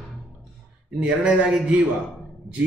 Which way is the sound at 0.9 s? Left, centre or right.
Centre.